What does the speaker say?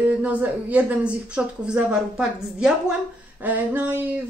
No, jeden z ich przodków zawarł pakt z diabłem, no i